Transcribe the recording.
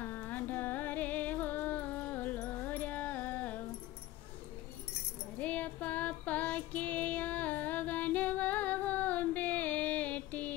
ढरे हो लोरावा। अरे पापा के आंगनवा हो बेटी।